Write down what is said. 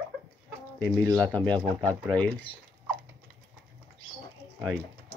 Tem milho lá também à vontade para eles. Aí.